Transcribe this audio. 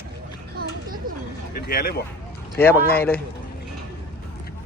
เป็นแผลเลยบ่ แผลบักใหญ่เลย